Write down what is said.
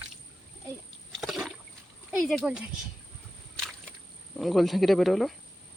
এই যে গোল ঝাঁকি। গোল ঝাঁকিটা বেরোলো।